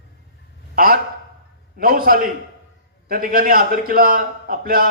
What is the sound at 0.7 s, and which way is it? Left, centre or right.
A man's voice, right.